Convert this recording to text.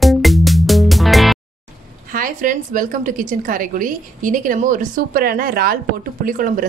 Hi friends, welcome to kitchen Karaikudi. இன்றைக்கி நம்ம ஒரு சூப்பரான இறால் போட்டு புளிக்குழம்பு.